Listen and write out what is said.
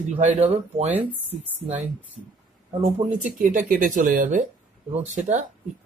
Divide হবে 0.693, কারণ ওপর নিচে কেটা কেটে চলে যাবে এবং সেটা।